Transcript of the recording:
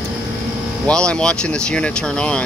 While I'm watching this unit turn on,